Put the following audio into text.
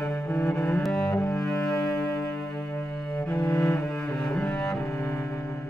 (no speech)